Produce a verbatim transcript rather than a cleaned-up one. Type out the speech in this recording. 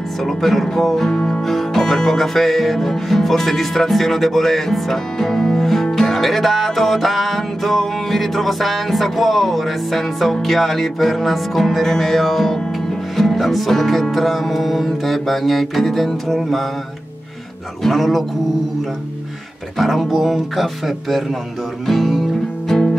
Solo per orgoglio o per poca fede, forse distrazione o debolezza. Per avere dato tanto mi ritrovo senza cuore, senza occhiali per nascondere i miei occhi dal sole che tramonta e bagna i piedi dentro il mare. La luna non lo cura, prepara un buon caffè per non dormire.